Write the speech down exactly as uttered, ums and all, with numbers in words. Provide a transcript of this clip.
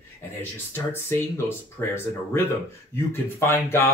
And as you start saying those prayers in a rhythm, you can find God.